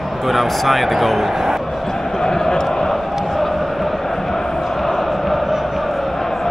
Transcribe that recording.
Good outside the goal.